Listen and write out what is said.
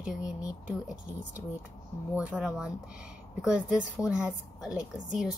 You need to at least wait more for a month, because this phone has like zero.